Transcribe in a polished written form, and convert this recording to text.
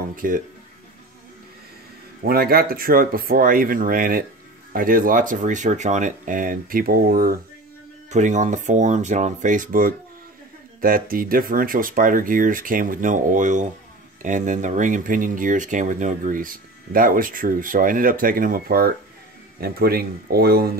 Kit. When I got the truck, before I even ran it, I did lots of research on it, and people were putting on the forums and on Facebook that the differential spider gears came with no oil, and then the ring and pinion gears came with no grease. That was true, so I ended up taking them apart and putting oil in